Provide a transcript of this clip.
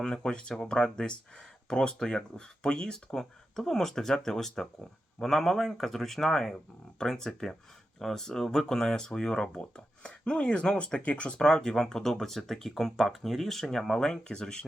Вам не хочеться його брати десь просто як в поїздку, то ви можете взяти ось таку. Вона маленька, зручна і, в принципі, виконає свою роботу. Ну і знову ж таки, якщо справді вам подобаються такі компактні рішення, маленькі, зручні.